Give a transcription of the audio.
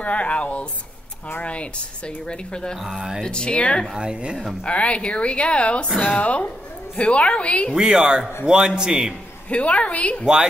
For our Owls. All right, so you ready for the cheer? I am. All right, here we go. So, who are we? We are one team. Who are we?